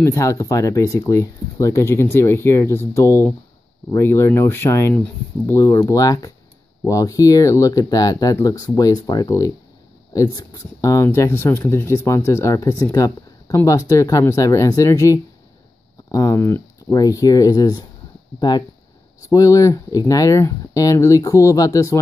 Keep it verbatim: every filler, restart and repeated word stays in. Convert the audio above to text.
Metallicified it basically. Like as you can see right here, just dull, regular, no shine, blue or black. While here, look at that. That looks way sparkly. It's um, Jackson Storm's contingency sponsors are Piston Cup, Combustr, Carbon Cyber, and Synergy. Um, right here is his back spoiler, igniter, and really cool about this one.